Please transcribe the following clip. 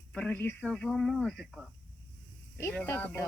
Про лісову музику. І так.